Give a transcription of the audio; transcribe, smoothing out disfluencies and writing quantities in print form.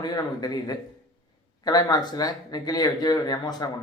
முடிவு நமக்கு தெரியுது. கிளைமாக்ஸில் இந்த கிளியை வச்சு ஒரு எமோஷனாக கொண்டு.